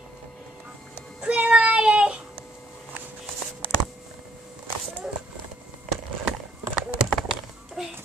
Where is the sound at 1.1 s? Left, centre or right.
Centre.